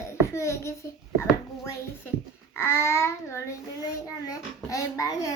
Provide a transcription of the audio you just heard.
শুয়ে গেছে, আবার ঘুমাই গেছে। আর এখানে এই।